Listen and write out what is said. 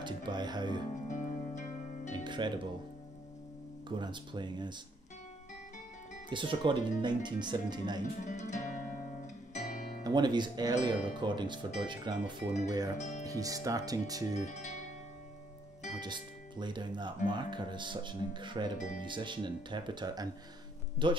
By how incredible Goran's playing is. This was recorded in 1979, and one of his earlier recordings for Deutsche Grammophon, where he's starting to, I'll just lay down that marker as such an incredible musician and interpreter. And Deutsche